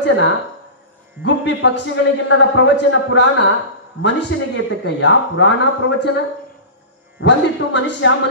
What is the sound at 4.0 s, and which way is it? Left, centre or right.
Speech, left.